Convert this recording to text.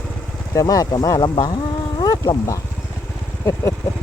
แต่มาก็มาลำบากลำบาก